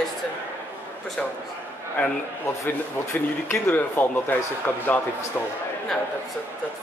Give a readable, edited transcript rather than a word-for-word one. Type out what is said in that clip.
Beste persoon is. En wat vinden jullie kinderen ervan dat hij zich kandidaat heeft gesteld? Nou, dat